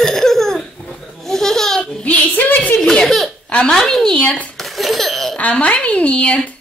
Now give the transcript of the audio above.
Весело тебе? А маме нет. А маме нет.